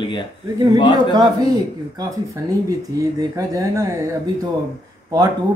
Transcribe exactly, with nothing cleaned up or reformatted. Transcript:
गया। लेकिन वीडियो काफी काफी फनी भी थी, देखा जाए ना। अभी तो पार्ट टू।